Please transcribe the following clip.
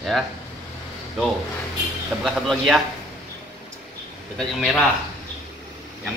Ya. Tuh, kita buka satu lagi ya. Kita yang merah. Yang